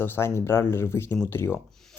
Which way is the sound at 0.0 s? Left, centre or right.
Left.